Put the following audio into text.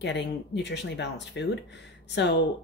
getting nutritionally balanced food. So